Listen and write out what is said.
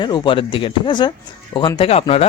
উপরের দিকে, ঠিক আছে? ওখান থেকে আপনারা।